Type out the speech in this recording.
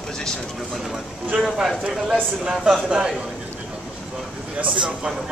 Position, Junior Vibes, take a lesson, man, for tonight. Yeah, sit down.